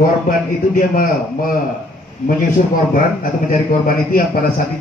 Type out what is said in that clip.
Korban itu dia menyusur korban atau mencari korban itu yang pada saat itu.